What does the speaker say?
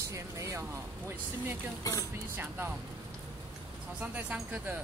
前没有哈，我顺便跟各位分享到，早上在上课的。